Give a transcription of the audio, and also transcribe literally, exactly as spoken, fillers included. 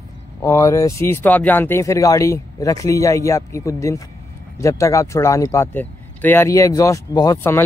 और सीज तो आप जानते हैं, फिर गाड़ी रख ली जाएगी आपकी कुछ दिन जब तक आप छुड़ा नहीं पाते। तो यार ये एग्जॉस्ट बहुत संभल।